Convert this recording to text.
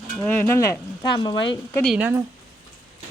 เออ นั่นแหละ ถ้าเอามาไว้ก็ดีนะเนาะ